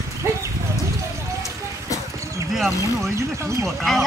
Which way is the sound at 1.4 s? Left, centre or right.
Left.